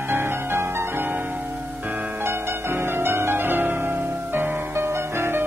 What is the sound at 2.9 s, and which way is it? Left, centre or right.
Music, right.